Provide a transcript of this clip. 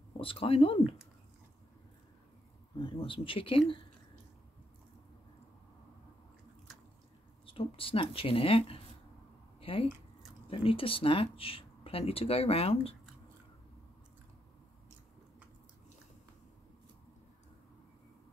What's going on? Right, you want some chicken? Stop snatching it. Okay, don't need to snatch. Plenty to go round.